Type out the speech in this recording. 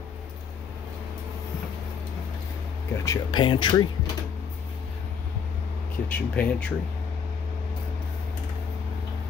Got you a pantry, kitchen pantry.